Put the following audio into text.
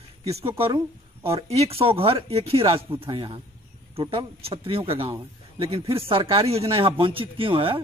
किसको करूं? और 100 घर एक ही राजपूत है यहाँ, टोटल क्षत्रियों का गांव है, लेकिन फिर सरकारी योजना यहाँ वंचित क्यों है?